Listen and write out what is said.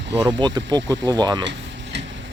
Роботи по котловану.